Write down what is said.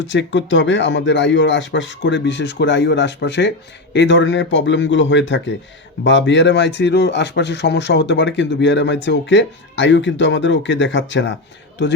Check করতে হবে। আমাদের আইওর আশপাশ করে, বিশেষ করে আইওর আশপাশে এই ধরনের প্রবলেমগুলো হয়ে থাকে, বা বিআরএমআইসিরও আশপাশে সমস্যা হতে পারে, কিন্তু বিআরএমআইসি ওকে, আইও কিন্তু আমাদের ওকে দেখাচ্ছে না। তো।